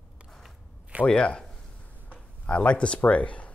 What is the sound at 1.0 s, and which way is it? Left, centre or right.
Speech, left.